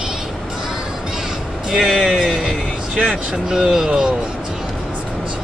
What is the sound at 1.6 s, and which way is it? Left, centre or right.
Speech, centre.